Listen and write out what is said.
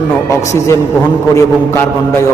Oxygen গ্রহণ করি এবং কার্বন ডাই।